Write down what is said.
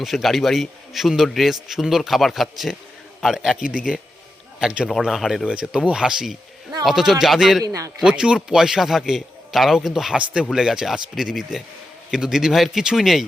মানুষের গাড়ি বাড়ি, সুন্দর ড্রেস, সুন্দর খাবার খাচ্ছে, আর একই দিকে একজন অনাহারে রয়েছে, তবু হাসি। অথচ যাদের প্রচুর পয়সা থাকে তারাও কিন্তু হাসতে ভুলে গেছে আজ পৃথিবীতে, কিন্তু দিদিভাইয়ের কিছুই নেই।